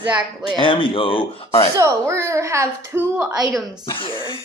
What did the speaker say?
Exactly. Cameo. All right. So we're gonna have two items here.